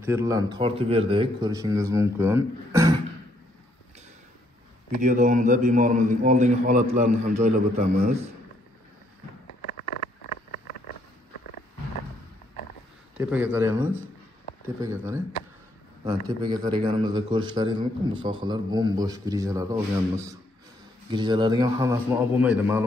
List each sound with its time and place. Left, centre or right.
0.0 s speech: centre
5.0 s a man's voice: right
13.2 s speech: centre